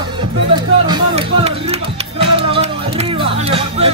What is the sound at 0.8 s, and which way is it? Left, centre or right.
Speech, centre.